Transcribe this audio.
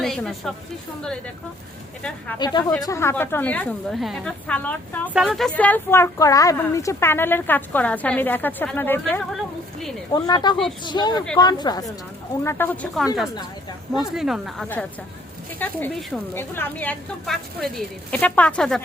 এটা সবচেয়ে সুন্দর, এই দেখো, এটার হাতাটা এটা হচ্ছে যেরকম হাতাটা অনেক gorgeous, সুন্দর, হ্যাঁ। এটা সালোয়ারটাও সালোয়ারটা সেলফ ওয়ার্ক করা এবং নিচে প্যানেলের কাজ করা আছে। আমি দেখাচ্ছি আপনাদেরকে। ওড়নাটা হলো মুসলিনের। ওড়নাটা হচ্ছে কন্ট্রাস্ট, ওড়নাটা হচ্ছে কন্ট্রাস্ট, মসলিন ওড়না। আচ্ছা আচ্ছা, ঠিক আছে, খুবই সুন্দর। এগুলো আমি একদম 5 করে দিয়ে দিচ্ছি। এটা 5000।